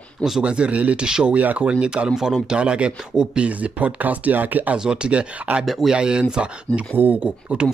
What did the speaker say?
Uzokwenza i-reality show yakhe. Kwelinye icala umfana omdala ke ubusy podcast yakhe azothi ke abe uyayenza ngoku. Uthi.